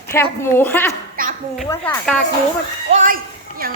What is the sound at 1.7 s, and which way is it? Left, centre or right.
Speech, centre.